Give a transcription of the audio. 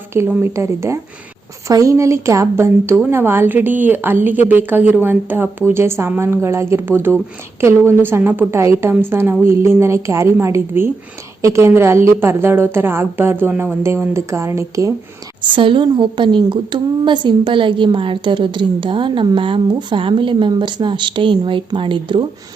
Kilometre ಇದೆ. Finally cab ಬಂತು. ನಾವು ಆಲ್ರೆಡಿ ಅಲ್ಲಿಗೆ ಬೇಕಾಗಿರುವಂತಹ ಪೂಜೆ ಸಾಮಾನುಗಳಾಗಿರ್ಬೋದು, ಕೆಲವೊಂದು ಸಣ್ಣ ಪುಟ್ಟ ಐಟಮ್ಸ್ನ ನಾವು ಇಲ್ಲಿಂದನೇ ಕ್ಯಾರಿ ಮಾಡಿದ್ವಿ. ಏಕೆಂದರೆ ಅಲ್ಲಿ ಪರದಾಡೋ ಥರ ಆಗಬಾರ್ದು ಅನ್ನೋ ಒಂದೇ ಒಂದು ಕಾರಣಕ್ಕೆ. ಸಲೂನ್ ಓಪನಿಂಗು ತುಂಬ ಸಿಂಪಲಾಗಿ ಮಾಡ್ತಾ ಇರೋದ್ರಿಂದ ನಮ್ಮ ಮ್ಯಾಮು ಫ್ಯಾಮಿಲಿ ಮೆಂಬರ್ಸ್ನ ಅಷ್ಟೇ ಇನ್ವೈಟ್ ಮಾಡಿದರು.